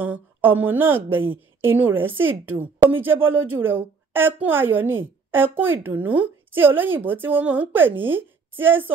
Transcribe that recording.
Ọmọ náà gbẹ̀yìn, inú rẹ̀ sì dùn. Omijé bọ́ lójú rẹ̀ o, ẹkún ayọ̀ ni, ẹkún ìdùnnú tí olóyìnbó tí wọ́n máa ń pè ní tears.